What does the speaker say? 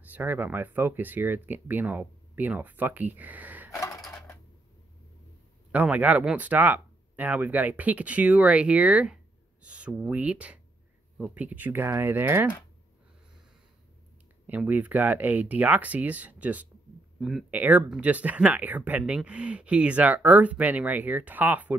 Sorry about my focus here. It's being all fucky. Oh my god, it won't stop. Now we've got a Pikachu right here. Sweet. Little Pikachu guy there. And we've got a Deoxys, just not airbending. He's earthbending right here. Toph would